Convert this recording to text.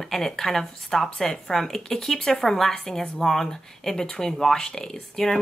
And it kind of stops it from, it keeps it from lasting as long in between wash days. Do you know what I